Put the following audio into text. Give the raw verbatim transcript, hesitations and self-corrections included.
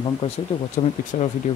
Confirm कर सकते हो। व्हाट्सएप में पिक्चर और वीडियो।